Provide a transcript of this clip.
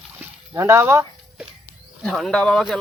ঝান্ডা বাবা, ঝান্ডা বাবাকে।